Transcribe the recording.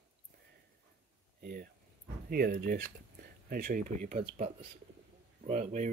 Yeah, you get the gist. Make sure you put your buttons right way.